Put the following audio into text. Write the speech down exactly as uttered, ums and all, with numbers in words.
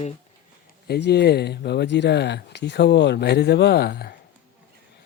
এই যে বাবাজিরা, কি খবর? বাইরে যাবা?